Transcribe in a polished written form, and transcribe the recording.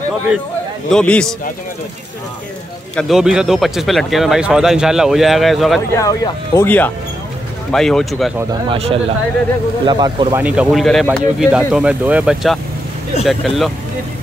220। क्या 220 और 225 पे लटके हुए भाई। सौदा इंशाल्लाह हो जाएगा इस वक्त। हो गया भाई, हो चुका है सौदा माशाल्लाह। अल्लाह पाक कुर्बानी कबूल करे भाइयों की। दांतों में दो है बच्चा, चेक कर लो।